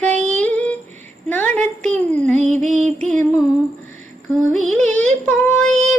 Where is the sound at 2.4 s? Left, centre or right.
Right.